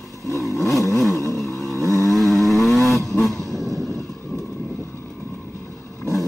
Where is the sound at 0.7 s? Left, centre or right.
Left.